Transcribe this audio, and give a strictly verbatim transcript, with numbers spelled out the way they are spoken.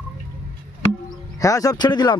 হ্যাঁ সব ছেড়ে দিলাম।